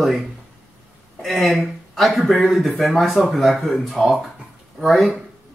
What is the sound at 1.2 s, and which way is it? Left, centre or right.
Speech, centre.